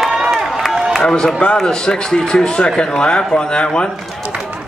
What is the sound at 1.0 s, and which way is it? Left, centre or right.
Speech, centre.